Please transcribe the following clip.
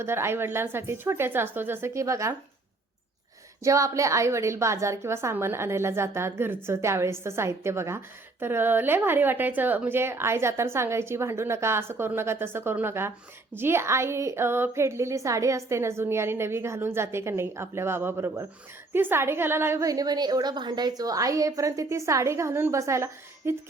अगोदर आई वडिलांसाठी छोटेच असतो. जसं की बघा, जेव्हा आपले आई वडील बाजार किंवा सामान आणायला जातात घरचं, त्यावेळेसचं साहित्य बघा, तर लय भारी वाटायचं. म्हणजे आई जाताना सांगायची, भांडू नका, असं करू नका, तसं करू नका. जी आई फेडलेली साडी असते ना जुनी आणि नवी घालून जाते का नाही आपल्या बाबाबरोबर, ती साडी घालायला आम्ही बहिणी बहिणी एवढं भांडायचो. आई येईपर्यंत ती साडी घालून बसायला इतकी.